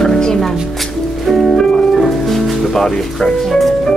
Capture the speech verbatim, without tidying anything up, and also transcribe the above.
Amen. The body of Christ.